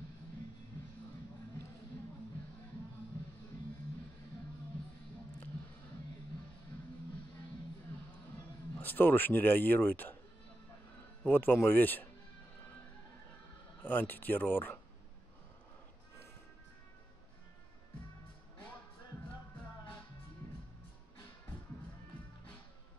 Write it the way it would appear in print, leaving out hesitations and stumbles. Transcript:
Сторож не реагирует. Вот вам и весь антитеррор.